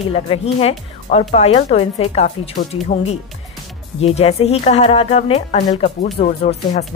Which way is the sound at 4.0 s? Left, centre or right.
Left.